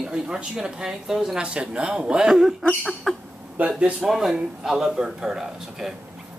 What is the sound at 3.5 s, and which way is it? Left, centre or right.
Speech, right.